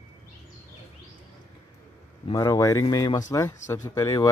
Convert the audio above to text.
हमारा वायरिंग में ये मसला है। सबसे पहले।